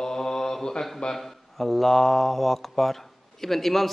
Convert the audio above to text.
Allahu Akbar. Allahu Akbar. Even Imam.